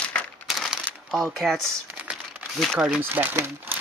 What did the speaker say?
All cats, good cartoons back then.